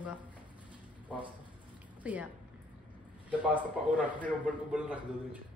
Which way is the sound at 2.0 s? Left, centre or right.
Centre.